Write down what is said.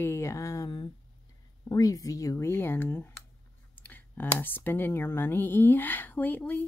Reviewy and spending your money lately.